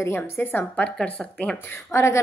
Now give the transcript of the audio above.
हमसे संपर्क कर सकते हैं। और अगर